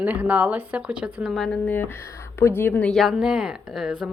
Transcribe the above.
Не гналася, хоча це на мене не подібне. Я не замовляла.